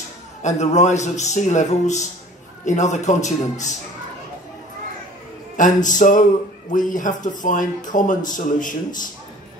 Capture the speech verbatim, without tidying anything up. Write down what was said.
And the rise of sea levels in other continents. And so we have to find common solutions.